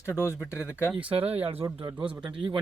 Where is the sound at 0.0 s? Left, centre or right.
Left.